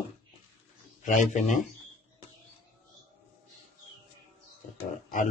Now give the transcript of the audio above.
Fry প্যানে। তারপর আলু।